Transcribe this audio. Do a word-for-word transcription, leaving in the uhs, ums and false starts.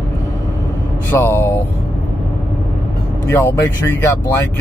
So, you know, make sure you got blankets.